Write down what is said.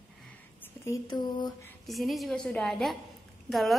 Seperti itu. Di sini juga sudah ada galon.